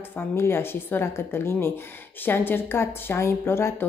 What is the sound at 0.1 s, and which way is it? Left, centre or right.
Speech, left.